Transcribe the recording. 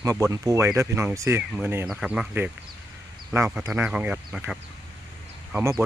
มาบนปู่ไว้เด้อพี่น้อง FC มื้อนี้นะครับเนาะเลข ลาวพัฒนาของแอดนะครับ เอามาบน